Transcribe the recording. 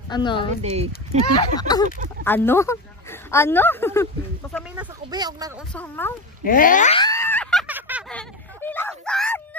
Ano? Holiday. Ano? Ano? Basta may nasa kubi og naunsa hangnaw. Eh?